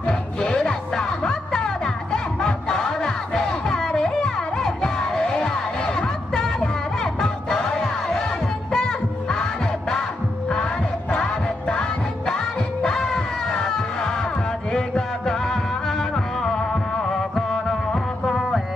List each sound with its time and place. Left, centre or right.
0.0 s music: centre
12.8 s music: centre